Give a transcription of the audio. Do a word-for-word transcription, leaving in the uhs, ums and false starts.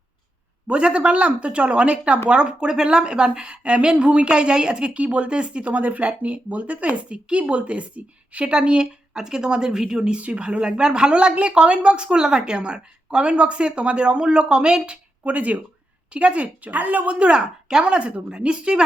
বোঝাতে পারলাম তো? চলো, অনেকটা বরফ করে ফেললাম, এবার মেন ভূমিকায় যাই। আজকে কি বলতে এসেছি তোমাদের ফ্ল্যাট নিয়ে, বলতে তো এসেছি, কি বলতে এসেছি সেটা নিয়ে আজকে তোমাদের ভিডিও নিশ্চয়ই ভালো লাগবে। আর ভালো লাগলে কমেন্ট বক্স খোলা থাকে আমার, কমেন্ট বক্সে তোমাদের অমূল্য কমেন্ট করে যেও, ঠিক আছে? হ্যালো বন্ধুরা, কেমন আছে তোমরা? নিশ্চয়ই।